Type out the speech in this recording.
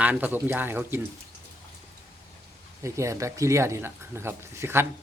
ารผสมยาให้เขากิน ให้แก่แบคทีเรียนี่แหละนะครับสิคัด